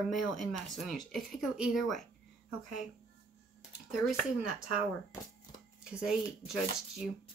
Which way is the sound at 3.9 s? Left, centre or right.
Centre.